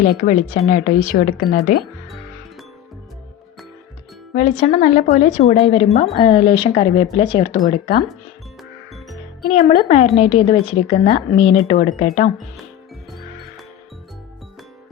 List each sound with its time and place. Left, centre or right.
0.0 s speech: left
4.4 s speech: left
9.4 s speech: left